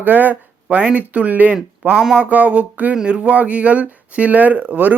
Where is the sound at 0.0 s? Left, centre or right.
Right.